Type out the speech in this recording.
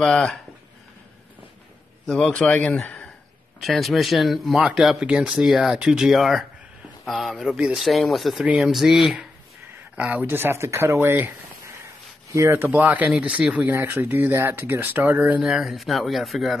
The Volkswagen transmission mocked up against the 2GR. It'll be the same with the 3MZ. We just have to cut away here at the block. I need to see if we can actually do that to get a starter in there. If not, we got to figure out